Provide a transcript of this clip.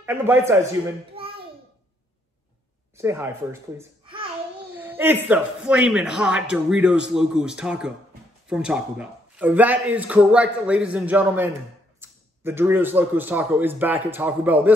And the bite-sized human. Say hi first, please. Hi. It's the Flamin' Hot Doritos Locos Taco from Taco Bell. That is correct, ladies and gentlemen. The Doritos Locos Taco is back at Taco Bell.